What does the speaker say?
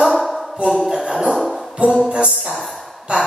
Punta taló, punta esquerra. Va.